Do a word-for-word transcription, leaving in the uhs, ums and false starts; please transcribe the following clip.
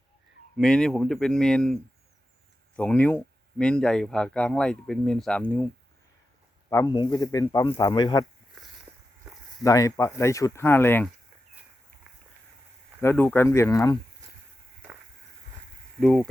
เมนนี้ผมจะเป็นเมน สองนิ้ว เมนใหญ่ผ่ากลางไร่จะเป็นเมนสามนิ้ว ปั๊มผมก็จะเป็นปั๊มสามใบพัด ไดปะไดชุดห้าแรง แล้วดูการเหวี่ยงน้ำ ดู